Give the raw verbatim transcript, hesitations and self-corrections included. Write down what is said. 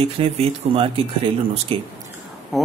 देख रहे हैं वेद कुमार के घरेलू नुस्खे। और।